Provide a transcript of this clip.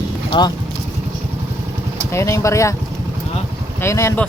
Oh. Sa'yo na yung barya. Ha? Sa'yo na yan, boss.